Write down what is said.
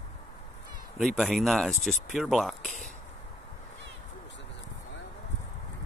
Right behind that is just pure black.